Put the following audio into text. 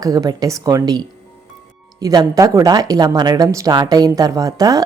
పక్కకు పెట్టేసుకోండి. ఇదంతా కూడా ఇలా మరగడం స్టార్ట్ అయిన తర్వాత